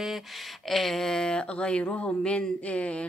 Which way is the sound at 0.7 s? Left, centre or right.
Centre.